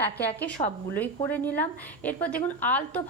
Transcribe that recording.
একে একে সবগুলোই করে নিলাম। এরপর দেখুন আলতো।